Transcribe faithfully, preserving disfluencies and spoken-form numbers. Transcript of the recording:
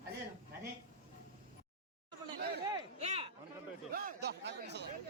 అదే అదే.